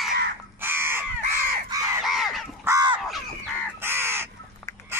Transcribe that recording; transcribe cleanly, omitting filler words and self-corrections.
(no speech)